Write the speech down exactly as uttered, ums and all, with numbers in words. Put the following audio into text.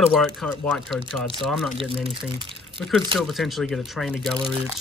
A white, white code card, so I'm not getting anything. We could still potentially get a trainer gallery.